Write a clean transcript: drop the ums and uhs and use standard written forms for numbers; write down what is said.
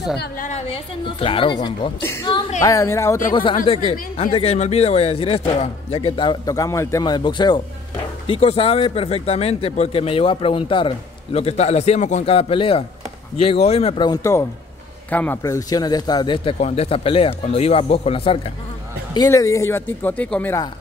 Hablar a veces, no. Claro, con vos. No, hombre. Vaya, mira, otra cosa, antes que me olvide voy a decir esto, ¿va? Ya que tocamos el tema del boxeo. Tico sabe perfectamente porque me llegó a preguntar lo que lo hacíamos con cada pelea. Llegó y me preguntó, Cama, predicciones de esta pelea, cuando iba vos con la Zarca. Y le dije yo a Tico, Tico, mira,